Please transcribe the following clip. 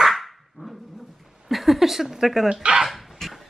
Що ти таке?